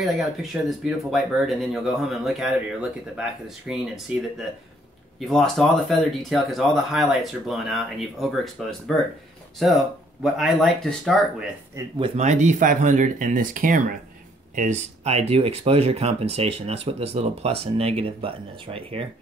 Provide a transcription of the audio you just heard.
I got a picture of this beautiful white bird, and then you'll go home and look at it, or you'll look at the back of the screen and see that you've lost all the feather detail because all the highlights are blown out and you've overexposed the bird. So what I like to start with my D500 and this camera is I do exposure compensation. That's what this little plus and negative button is right here.